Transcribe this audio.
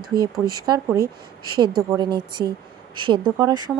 ধুয়ে পরিষ্কার করে সেদ্ধ করে নিচ্ছি। সেদ্ধ করার সময়।